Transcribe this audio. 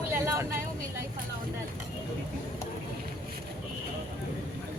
ఎలా ఉన్నాయో మీ లైఫ్ అలా ఉండాలి.